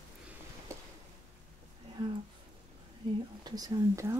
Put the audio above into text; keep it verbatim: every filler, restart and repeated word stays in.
I have the ultrasound gel.